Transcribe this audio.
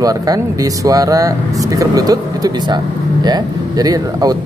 Keluarkan di suara speaker Bluetooth itu bisa ya. Jadi.